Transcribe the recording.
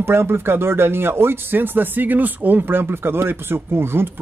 Um pré-amplificador da linha 800 da Cygnus ou um pré-amplificador aí para o seu conjunto